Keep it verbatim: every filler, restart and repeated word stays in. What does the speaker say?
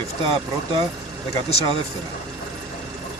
επτά πρώτα, δεκατέσσερα δεύτερα.